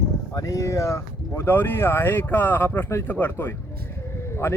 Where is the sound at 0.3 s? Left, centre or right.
Left.